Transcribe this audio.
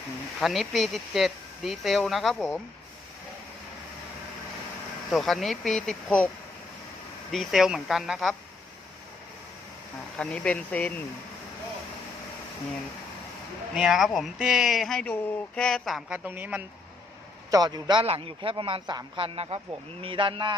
คันนี้ปี 17 ดีเซลนะครับผม ส่วนคันนี้ปี 16 ดีเซลเหมือนกันนะครับ คันนี้เบนซิน นี่นะครับผมที่ให้ดูแค่ 3 คันตรงนี้มัน จอดอยู่ด้านหลังอยู่แค่ประมาณ 3 คันนะครับผมมีด้านหน้า